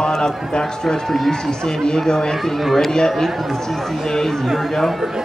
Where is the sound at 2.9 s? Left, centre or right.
Centre.